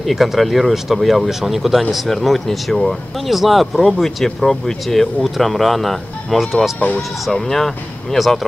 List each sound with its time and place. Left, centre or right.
0.0 s speech: centre
7.3 s speech: centre